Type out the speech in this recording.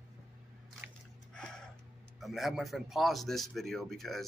I'm gonna have my friend pause this video because